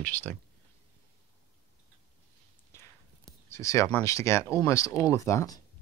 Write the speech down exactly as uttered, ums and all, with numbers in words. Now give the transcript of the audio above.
Interesting. So you see I've managed to get almost all of that.